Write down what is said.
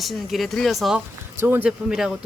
가시는 길에 들려서 좋은 제품이라고 또.